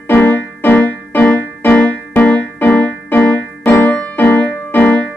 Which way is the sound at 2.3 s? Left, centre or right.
Left.